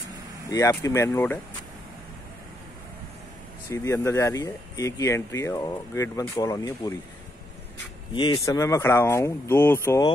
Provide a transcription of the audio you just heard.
ये आपकी main road है, सीधी अंदर जा रही है, एक ही एंट्री है और गेट बंद कॉलोनी है पूरी। ये इस समय मैं खड़ा हुआ हूँ 200।